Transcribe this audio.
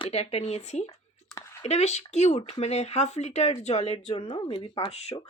এটা একটা নিয়েছি, এটা বেশ কিউট, মানে হাফ লিটার জলের জন্য মেবি 500।